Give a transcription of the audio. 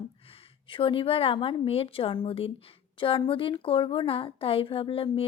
শনিবার আমার মেয়ের জন্মদিন। জন্মদিন করব না, তাই ভাবলাম মেয়ের।